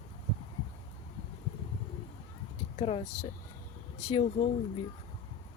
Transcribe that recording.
Краще, чи у голубів.